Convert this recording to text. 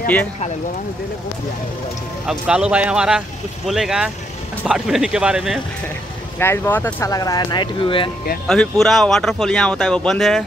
ये अब कालू भाई हमारा कुछ बोलेगा भाटबुढ़ानी के बारे में। गाइस बहुत अच्छा लग रहा है, नाइट व्यू है। अभी पूरा वाटरफॉल यहाँ होता है वो बंद है।